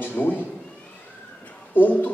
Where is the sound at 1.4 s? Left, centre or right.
Left.